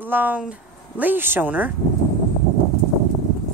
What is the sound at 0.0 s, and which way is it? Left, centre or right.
Speech, right.